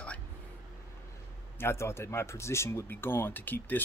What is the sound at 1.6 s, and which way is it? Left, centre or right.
Speech, left.